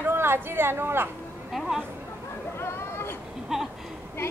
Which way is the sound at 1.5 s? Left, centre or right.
Centre.